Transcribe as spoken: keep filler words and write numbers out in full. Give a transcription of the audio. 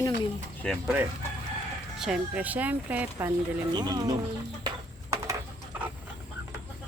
Inumin. Siyempre. Siyempre, siyempre, pandelimon. Iniinom.